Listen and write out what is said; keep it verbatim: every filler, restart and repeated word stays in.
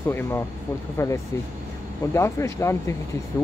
So immer, so zuverlässig. Und dafür schlagen sie richtig so.